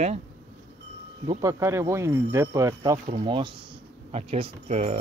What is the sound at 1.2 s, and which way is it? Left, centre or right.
Speech, centre.